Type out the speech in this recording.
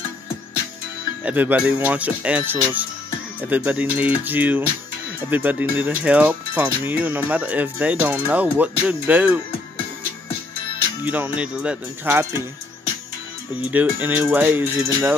Everybody wants your answers. Everybody needs you. Everybody needs help from you, no matter if they don't know what to do. You don't need to let them copy, but you do it anyways, even though.